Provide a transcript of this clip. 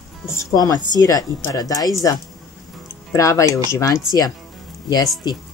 Uz komad sira i paradajza, prava je uživancija jesti.